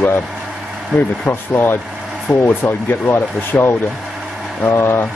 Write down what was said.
Move the cross slide forward so I can get right up the shoulder.